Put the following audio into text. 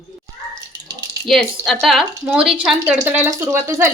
Yes, आता मोहरी छान तडतडायला सुरुवात झाली.